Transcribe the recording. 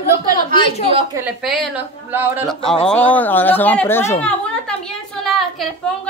Lo que los bichos. Dios, que le peguen ahora los profesores. Ahora se van presos. A uno también son las que les pongan.